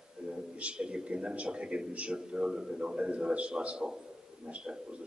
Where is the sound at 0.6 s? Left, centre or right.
Right.